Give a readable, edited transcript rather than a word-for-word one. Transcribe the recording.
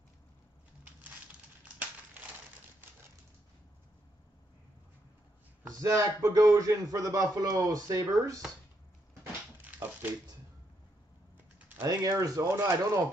Zach Bogosian for the Buffalo Sabres. Update. I think Arizona, I don't know if